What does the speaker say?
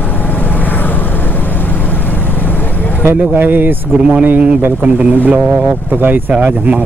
Hello guys, good morning, welcome to new blog. तो guys आज हम आ